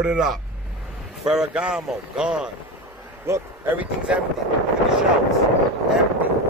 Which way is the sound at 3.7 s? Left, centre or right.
Centre.